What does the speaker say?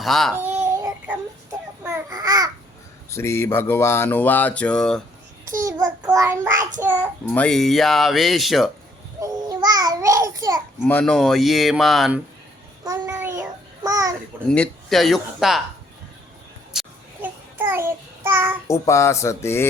श्री भगवानुवाच. श्री भगवान वाच. मय्यावेश. वेश. मनो ये मां. मनोय मन. नित्ययुक्ता. युक्त युक्ता. उपासते.